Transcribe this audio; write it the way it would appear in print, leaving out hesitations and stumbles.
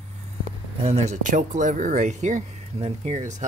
And then there's a choke lever right here. And then here is how